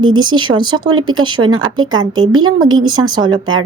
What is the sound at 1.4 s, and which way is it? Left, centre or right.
Speech, right.